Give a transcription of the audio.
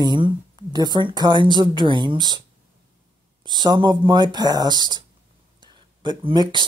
Different kinds of dreams, some of my past, but mixed.